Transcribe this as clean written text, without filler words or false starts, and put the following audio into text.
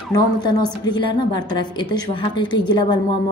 Nomutanosibliklarni bartaraf etish va haqiqiy global muammo.